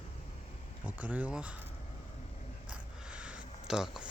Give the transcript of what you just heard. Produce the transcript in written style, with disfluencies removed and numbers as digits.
По крилах. Так,